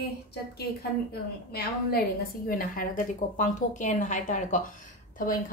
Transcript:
ꯆꯠꯀꯦ ꯃꯌꯥꯝ ꯑꯃ ꯂꯩꯔꯦ ꯉꯁꯤꯒꯤ ꯑꯣꯏꯅ ꯍꯥꯏꯔꯒꯗꯤꯀꯣ, ꯄꯥꯡꯊꯣꯛꯀꯦꯅ ꯍꯥꯏꯇꯥꯔꯦꯀꯣ, ꯊꯕꯛ ꯏꯪꯈꯥꯡ꯫